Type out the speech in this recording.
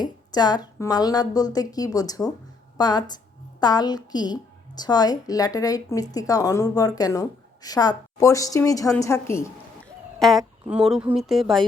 4. মালনাদ বলতে কী বোঝো? 5. তাল কি? 6. ল্যাটেরাইট মৃত্তিকা অনুর্বর কেন? 7. পশ্চিমী ঝঞ্ঝা কী? 1. মরুভূমিতে বায়ু।